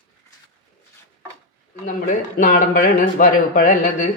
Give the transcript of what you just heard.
നമ്മൾ നാടൻ പഴമാണ്, വരവ് പഴമല്ല ഇത്.